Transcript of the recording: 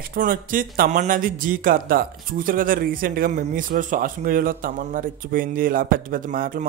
Next one వచ్చి తమన్నాది G Karda. చూసారు కదా రీసెంట్గా మెమీస్లో సోషల్ మీడియాలో తమన్నా రెచ్చిపోయింది, ఇలా పెద్ద పెద్ద మాటలు.